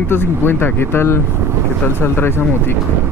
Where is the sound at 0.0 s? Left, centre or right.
Left.